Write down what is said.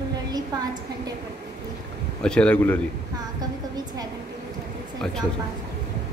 Regularly 5 घंटे पढ़ती थी। अच्छा, रेगुलरली? हाँ, कभी कभी 6 घंटे हो जाती है। अच्छा। पास।